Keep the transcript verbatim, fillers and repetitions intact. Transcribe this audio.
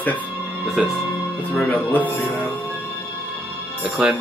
Sith. The Sith. Let's worry about the Lith being around. The clan.